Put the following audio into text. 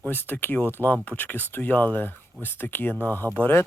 Ось такі от лампочки стояли, ось такі на габарит.